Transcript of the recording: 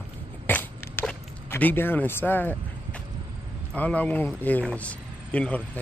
Deep down inside, all I want is, you know, to